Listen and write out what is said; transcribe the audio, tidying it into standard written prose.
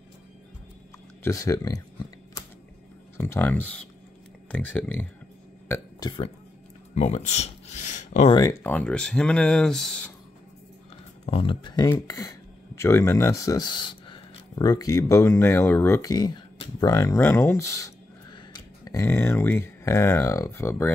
Just hit me. Sometimes things hit me at different moments. All right, Andres Gimenez on the pink. Joey Meneses, rookie. Bo Naylor, rookie. Bryan Reynolds. And we have a brand